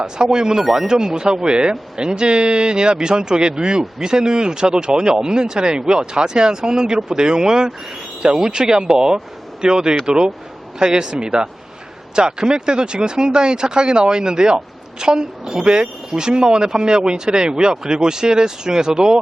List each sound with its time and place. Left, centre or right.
0.0 s speech: right
0.6 s speech: centre
0.9 s speech: right